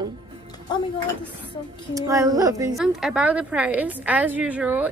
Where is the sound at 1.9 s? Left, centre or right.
Centre.